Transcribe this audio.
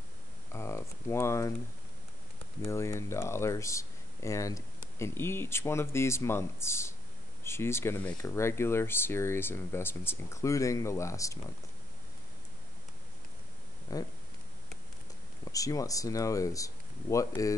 of $1 million, and in each one of these months, she's going to make a regular series of investments, including the last month. Right? What she wants to know is, what